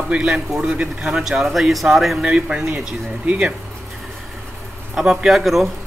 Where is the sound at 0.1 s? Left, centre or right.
Centre.